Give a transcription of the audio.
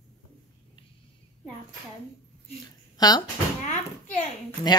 Napkin. Huh? Napkin.